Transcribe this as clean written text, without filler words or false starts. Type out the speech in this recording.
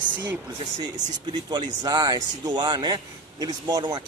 Simples, é se espiritualizar, é se doar, né? Eles moram aqui.